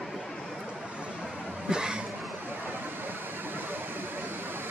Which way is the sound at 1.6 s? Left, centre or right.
Right.